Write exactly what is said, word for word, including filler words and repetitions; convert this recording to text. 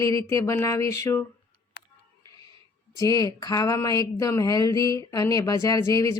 રીતે બનાવીશું, જે ખાવામાં એકદમ હેલ્ધી અને બજાર જેવી જ.